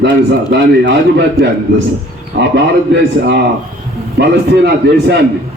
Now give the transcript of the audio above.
దాని ఆధిపత్యాన్ని, ఆ భారతదేశ ఆ పలస్తీనా దేశాన్ని.